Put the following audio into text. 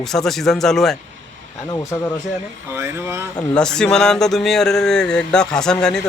उसाचा सीझन चालू आहे. आहे ना, उसाचा रस आहे ना. आहे ना बा. आणि लस्सी म्हणा तर तुम्ही, अरे रे रे, एकदा खासान का नाही.